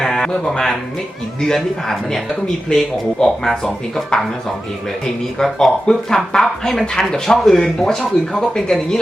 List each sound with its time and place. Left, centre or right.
0.0 s music: centre
0.3 s speech: centre